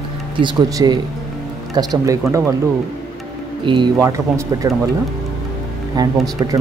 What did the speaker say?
తీసుకొచ్చే కష్టం లేకుండా వాళ్ళు ఈ వాటర్ పంప్స్ పెట్టడం వల్ల, హ్యాండ్ పంప్స్ పెట్టడం.